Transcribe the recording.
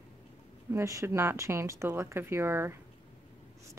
This should not change the look of your